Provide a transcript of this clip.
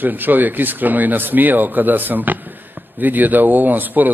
Čovjek iskreno i nasmijao kada sam vidio da u ovom sporazumu.